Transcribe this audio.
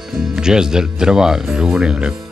Gdje drva žurim, rekao.